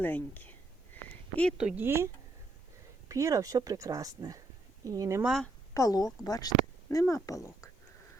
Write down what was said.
Маленькі. І тоді піра все прекрасне. І нема палок, бачите, нема палок.